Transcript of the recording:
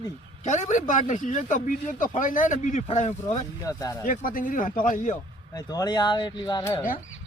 ક્યારે બધી બાટ નથી, એક તો બીજી, એક તો ફળાઈ ના ને બીજી ફળાઈ ઉપર હવે. લ્યો તારા. એક પતંગ રહ્યું તો લ્યો. ધોળી આવે એટલી વાર હે. હે?